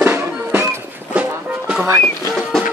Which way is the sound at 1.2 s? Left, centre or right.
Centre.